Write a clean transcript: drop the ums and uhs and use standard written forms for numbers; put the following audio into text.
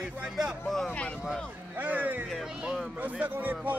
Right there. Bond money, man. Hey, we had bond money. Go suck on that pole.